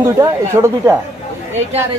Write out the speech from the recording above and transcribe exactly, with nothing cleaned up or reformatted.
দুইটা, এই ছোট দুইটা। এইটা।